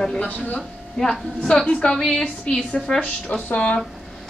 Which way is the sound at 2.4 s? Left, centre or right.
Left.